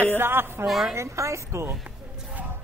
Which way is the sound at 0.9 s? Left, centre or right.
Right.